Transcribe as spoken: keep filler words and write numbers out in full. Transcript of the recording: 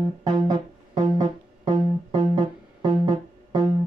(no speech)